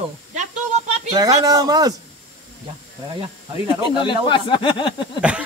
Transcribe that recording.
Ya estuvo, papi. Traga nada más. Ya, traga ya. Abrí la boca, abrí la boca.